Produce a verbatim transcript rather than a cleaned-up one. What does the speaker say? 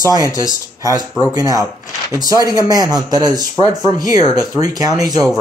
Scientist has broken out, inciting a manhunt that has spread from here to three counties over.